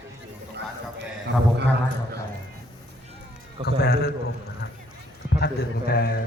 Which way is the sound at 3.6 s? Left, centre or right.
Left.